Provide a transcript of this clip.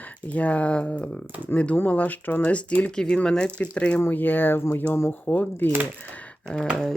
Я не думала, що настільки він мене підтримує в моєму хобі.